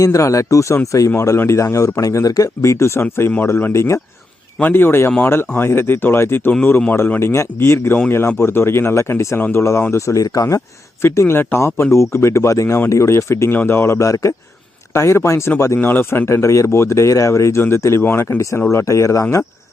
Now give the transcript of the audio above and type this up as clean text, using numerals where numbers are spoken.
மஹிந்திராவில் 275 model வண்டி தாங்க விற்பனைக்கு வந்திருக்கு. B275 model வண்டிங்க. வண்டியுடைய மாடல் 1990 மாடல் வண்டிங்க. கீர் கிரவுண்ட் எல்லாம் பொறுத்த வரைக்கும் நல்ல கண்டிஷனில் வந்து உள்ளதாக வந்து சொல்லியிருக்காங்க. ஃபிட்டிங்கில் டாப் அண்ட் ஊக்கு பெட் பார்த்தீங்கன்னா வண்டியுடைய ஃபிட்டிங்கில் வந்து அவைலபிளாக இருக்குது. டயர் பாயிண்ட்ஸ்னு பார்த்தீங்கன்னா front and rear both tyre average வந்து தெளிவான கண்டிஷனில் உள்ள டயர் தாங்க.